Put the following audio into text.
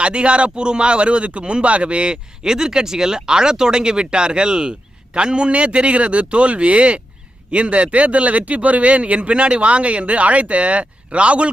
அதிகாரப்பூர்வமாக வருவதற்கு முன்பாகவே எதிர்க்கட்சிகள் அழத் தொடங்கி விட்டார்கள். கண்முன்னே தெரிகிறது தோல்வி. இந்த தேர்தலில் வெற்றி பெறுவேன், என் பின்னாடி வாங்க என்று அழைத்த ராகுல்.